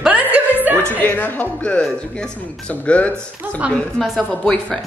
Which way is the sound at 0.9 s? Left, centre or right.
Left.